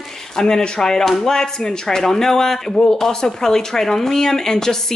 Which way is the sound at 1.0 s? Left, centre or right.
Centre.